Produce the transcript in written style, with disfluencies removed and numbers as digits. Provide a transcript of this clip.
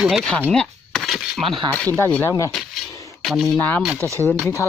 อยู่ในถังเนี่ย มันหากินได้อยู่แล้วไง มันมีน้ำมันจะชื้นที่ถ้า